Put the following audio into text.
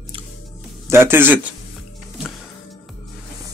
That is it.